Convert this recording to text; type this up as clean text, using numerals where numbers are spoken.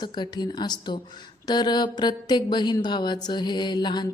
कठीण असतो. तर प्रत्येक बहीण भावाचं हे लहान.